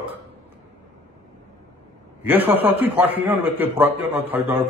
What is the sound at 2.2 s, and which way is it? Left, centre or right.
A man's voice, centre.